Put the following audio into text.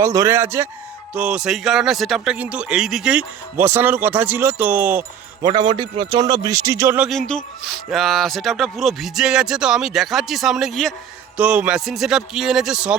ধরে আছে, তো সেই কারণে সেট আপটা কিন্তু এই দিকেই বসানোর কথা ছিল। তো মোটামুটি প্রচণ্ড বৃষ্টির জন্য কিন্তু সেট আপটা পুরো ভিজে গেছে। তো আমি দেখাচ্ছি সামনে গিয়ে, তো মেশিন সেট কী এনেছে সব।